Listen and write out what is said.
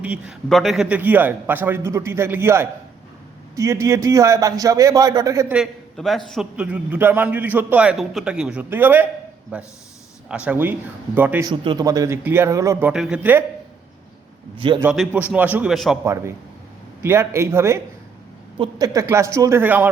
টি ডটের ক্ষেত্রে কী হয়? পাশাপাশি দুটো টি থাকলে কী হয়? টি এ টি এ টি হয়, বাকি সব এ হয় ডটের ক্ষেত্রে। তো ব্যাস, সত্য, দুটার মান যদি সত্য হয় তো উত্তরটা কী হবে? সত্যই হবে। ব্যাস, আশা করি ডটের সূত্র তোমাদের কাছে ক্লিয়ার হয়ে গেলো। ডটের ক্ষেত্রে যতই প্রশ্ন আসুক এবার সব পারবে, ক্লিয়ার? এইভাবে প্রত্যেকটা ক্লাস চলতে থাকে আমার।